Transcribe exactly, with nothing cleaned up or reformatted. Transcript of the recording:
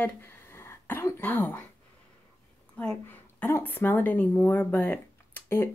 I don't know. Like, I don't smell it anymore, but it